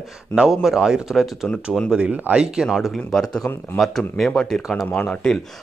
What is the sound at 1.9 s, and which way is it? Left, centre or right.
Speech, right.